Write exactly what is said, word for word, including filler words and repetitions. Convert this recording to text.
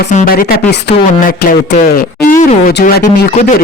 పరితపిస్తూ ఉన్నట్లయితే ఈ రోజు అది మీకు.